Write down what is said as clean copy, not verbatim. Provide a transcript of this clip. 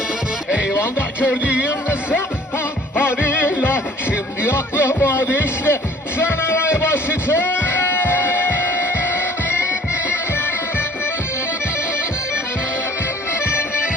Eyvanda gördüğüm kıza ha harilla, şimdi aklıma düştü sana basit.